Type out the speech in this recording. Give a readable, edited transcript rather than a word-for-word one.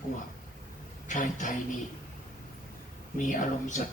พวกชายไทยนี่ มีอารมณ์